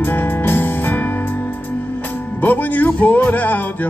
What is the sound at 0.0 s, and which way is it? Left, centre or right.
Music, left.